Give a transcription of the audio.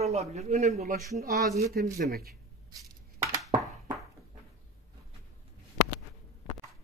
Olabilir. Önemli olan şunun ağzını temizlemek.